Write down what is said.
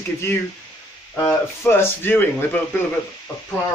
Give you first viewing, a little bit of prior.